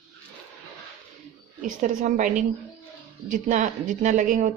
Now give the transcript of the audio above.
इस तरह से हम बाइंडिंग जितना जितना लगेगा।